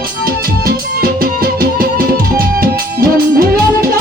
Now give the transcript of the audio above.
বন্ধু।